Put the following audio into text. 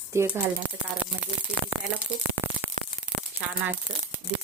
ते घालण्याचं कारण म्हणजे ते दिसायला खूप छान असं.